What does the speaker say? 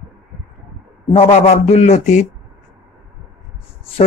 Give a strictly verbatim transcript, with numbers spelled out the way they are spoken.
Nawab Abdul Latif.